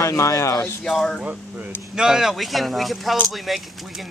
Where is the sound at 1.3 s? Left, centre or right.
Right.